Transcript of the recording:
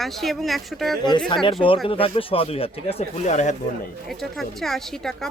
80 এবং 100 টাকা গজের সানিয়ার বহর কিন্তু থাকবে 2.25 হাত, ঠিক আছে? ফুললি 2.5 হাত বহর নাই। এটা থাকছে 80 টাকা।